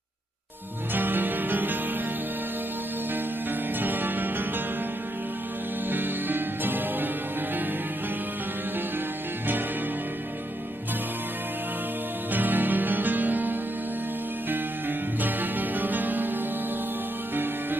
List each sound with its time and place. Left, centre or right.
0.9 s music: right
3.8 s music: right
5.9 s music: right
12.3 s music: right
17.3 s music: right